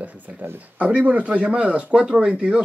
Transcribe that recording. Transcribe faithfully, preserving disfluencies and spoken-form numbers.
Estatales. Abrimos nuestras llamadas cuatro veintidós.